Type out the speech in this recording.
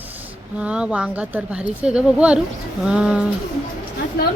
हा वांगा तर भारीच आहे ग. बघू अरू. हा.